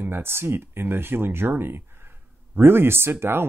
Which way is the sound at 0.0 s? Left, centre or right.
Right.